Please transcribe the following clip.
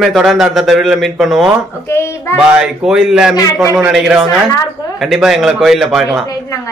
தொடர்ந்து அடுத்தடுத்த வீடியோல மீட் பண்ணுவோம். ஓகே, பாய். கோயில்ல மீட் பண்ணணும்னு நினைக்கிறவங்க கண்டிப்பா எங்களை கோயில்ல பார்க்கலாம். நாங்க.